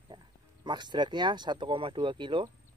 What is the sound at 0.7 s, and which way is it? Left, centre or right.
Speech, centre.